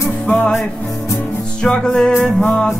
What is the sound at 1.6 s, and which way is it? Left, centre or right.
Music, centre.